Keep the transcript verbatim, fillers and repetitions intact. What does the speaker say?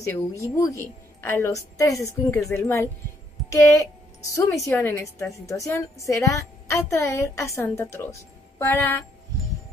De Oogie Boogie, a los tres escuincles del mal, que su misión en esta situación será atraer a Santa Claus para